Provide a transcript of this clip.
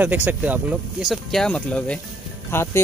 देख सकते हो आप लोग, ये सब क्या मतलब है, हाथी।